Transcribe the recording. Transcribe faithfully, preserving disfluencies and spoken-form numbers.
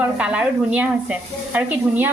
আৰু কালাৰো ধুনীয়া হৈছে আৰু কি ধুনীয়া।